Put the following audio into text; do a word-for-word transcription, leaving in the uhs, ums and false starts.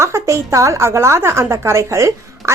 தேய்த்தால் அகலாத அந்த கரைகள்.